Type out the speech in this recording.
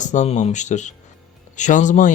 Rastlanmamıştır. Şanzıman.